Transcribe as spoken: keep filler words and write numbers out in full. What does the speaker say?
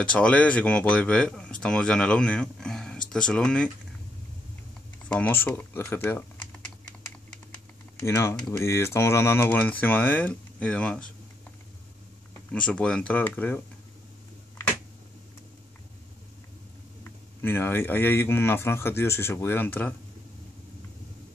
Chavales, y como podéis ver, estamos ya en el OVNI, ¿no? Este es el OVNI famoso de G T A. Y nada, y estamos andando por encima de él y demás. No se puede entrar, creo. Mira, hay, hay ahí como una franja, tío, si se pudiera entrar.